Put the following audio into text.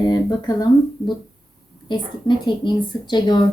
Bakalım bu eskitme tekniğini sıkça gördüğünüz.